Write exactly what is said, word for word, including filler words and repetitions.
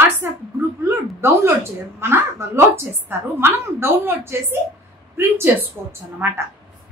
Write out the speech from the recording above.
WhatsApp గ్రూపులో download చే మన లోడ్ చేస్తారు, మనం డౌన్లోడ్ చేసి ప్రింట్ చేసుకోవచ్చు అన్నమాట.